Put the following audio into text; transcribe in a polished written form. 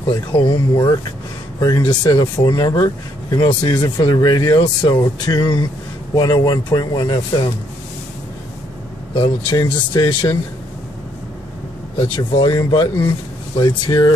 like home, work, or you can just say the phone number. You can also use it for the radio, so tune 101.1 FM. That'll change the station. That's your volume button. Lights here.